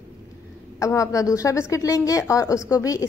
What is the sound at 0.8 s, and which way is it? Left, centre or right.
Speech, centre.